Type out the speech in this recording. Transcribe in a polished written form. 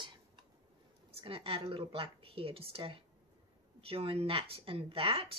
I'm just going to add a little black here just to join that and that.